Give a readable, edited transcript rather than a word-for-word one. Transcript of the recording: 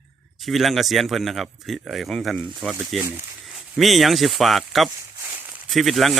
ชีวิตหลังเกษียณเพิ่นนะครับของท่านสวัสดิ์ประเจนนี่ มีหยังสิฝากกับ ชีวิตหลัง